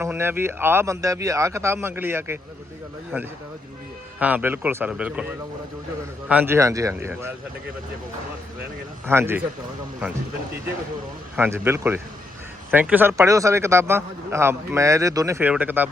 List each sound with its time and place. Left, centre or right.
0.0 s speech: centre
4.2 s speech: centre
6.2 s speech: centre
9.0 s speech: centre
11.3 s speech: centre